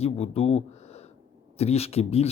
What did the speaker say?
Буду трішки більше.